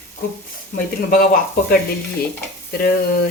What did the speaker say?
खूप मैत्रीण बघा वाफ पकडलेली आहे. तर.